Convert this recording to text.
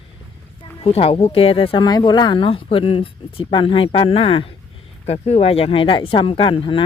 ผู้เฒ่าผู้แก่แต่สมัยโบราณเนาะเพิ่นสิปันให้ปันหน้า ก็คือว่าอยากให้ได้ซ้ำกันหั้นนะ